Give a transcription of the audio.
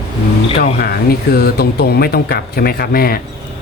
เก้าหางนี่คือตรงๆไม่ต้องกลับใช่ไหมครับแม่?